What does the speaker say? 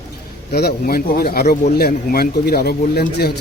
দাদা, হুমায়ুন কবির আরও বললেন যে হচ্ছে।